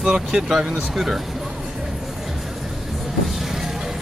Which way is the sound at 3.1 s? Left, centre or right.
Centre.